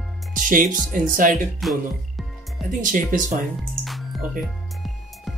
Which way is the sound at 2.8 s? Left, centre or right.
Right.